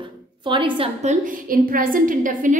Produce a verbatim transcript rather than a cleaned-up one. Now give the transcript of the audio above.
For example, in present indefinite.